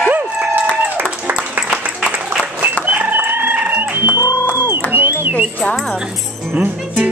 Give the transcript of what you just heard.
You're doing a great job.